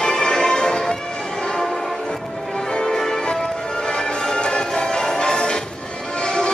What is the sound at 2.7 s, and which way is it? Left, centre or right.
Music, centre.